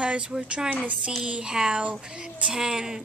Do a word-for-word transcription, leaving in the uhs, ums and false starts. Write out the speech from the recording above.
Because we're trying to see how ten.